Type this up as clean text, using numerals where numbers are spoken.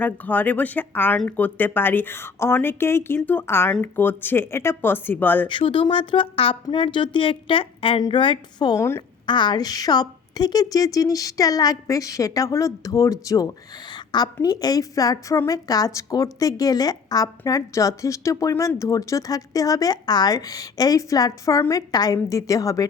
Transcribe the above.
ঘরে বসে আর্ন করতে পারি। অনেকেই কিন্তু আর্ন করছে, এটা পসিবল। শুধুমাত্র আপনার যদি একটা অ্যান্ড্রয়েড ফোন আর সব থেকে যে জিনিসটা লাগবে সেটা হলো ধৈর্য। আপনি এই প্ল্যাটফর্মে কাজ করতে গেলে আপনার যথেষ্ট পরিমাণ ধৈর্য থাকতে হবে আর এই প্ল্যাটফর্মে টাইম দিতে হবে।